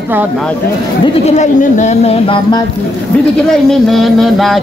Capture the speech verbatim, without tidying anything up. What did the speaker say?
Nake mbitikilai nene na masi mbitikilai nene na.